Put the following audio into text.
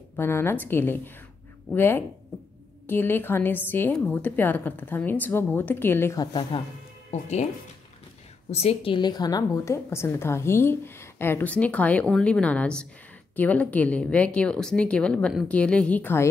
Bananas केले। वह केले खाने से बहुत प्यार करता था, मीन्स वह बहुत केले खाता था। ओके, उसे केले खाना बहुत पसंद था। ही एट उसने खाए ओनली बनानाज, केवल केले। उसने केवल केले ही खाए।